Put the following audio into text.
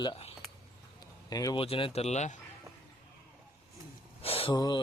இல்லை, எங்கே போச்சுன்னே தெரில. ஸோ.